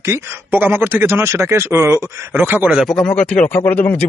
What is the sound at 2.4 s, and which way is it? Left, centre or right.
Speech, right.